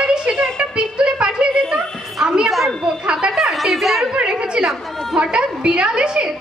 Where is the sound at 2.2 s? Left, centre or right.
Centre.